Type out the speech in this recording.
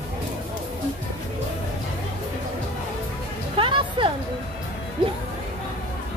Cara assando.